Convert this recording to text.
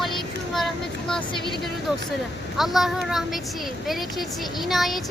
Aleyküm ve rahmetullah sevgili gönül dostları. Allah'ın rahmeti, bereketi, inayeti.